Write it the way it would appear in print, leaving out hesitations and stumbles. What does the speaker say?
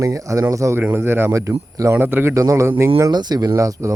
അതിനുള്ള സൗകര്യങ്ങൾ തരാൻ പറ്റും. ലോൺ എത്ര കിട്ടുമെന്നുള്ളത് നിങ്ങളുടെ സിബിലിനെ ആസ്പദം.